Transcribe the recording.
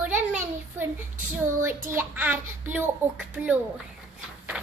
Människor tror det är blå och blå.